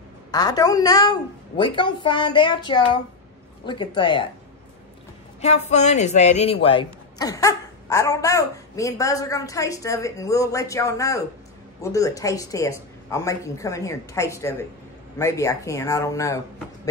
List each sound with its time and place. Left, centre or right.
0.3 s a man's voice: centre
5.4 s a man's voice: left